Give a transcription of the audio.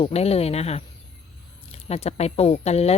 กได้เลยนะคะ เราจะไปปลูกกันเล